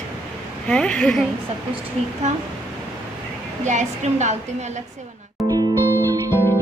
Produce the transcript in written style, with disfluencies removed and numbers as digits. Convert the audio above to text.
हैं? नहीं, सब कुछ ठीक था। ये आइसक्रीम डालती हूँ मैं अलग से बना।